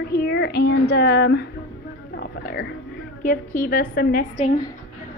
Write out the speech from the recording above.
Here and get off of there. Give Kiva some nesting.